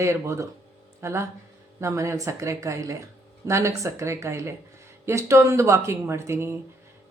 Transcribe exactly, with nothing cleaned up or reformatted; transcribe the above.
ಇರ್ಬೋದು ಅಲ್ಲ, ನಮ್ಮ ಮನೇಲಿ ಸಕ್ಕರೆ ಕಾಯಿಲೆ, ನನಗೆ ಸಕ್ಕರೆ ಕಾಯಿಲೆ, ಎಷ್ಟೊಂದು ವಾಕಿಂಗ್ ಮಾಡ್ತೀನಿ.